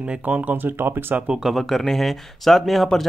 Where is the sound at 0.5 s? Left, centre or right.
Right.